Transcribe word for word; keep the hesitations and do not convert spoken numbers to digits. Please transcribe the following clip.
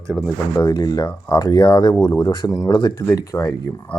ഇടുന്നത് കണ്ടതിലില്ല. അറിയാതെ പോലും ഒരുപക്ഷെ നിങ്ങൾ തെറ്റിദ്ധരിക്കുമായിരിക്കും.